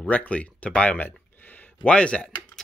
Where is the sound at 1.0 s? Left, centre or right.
Left.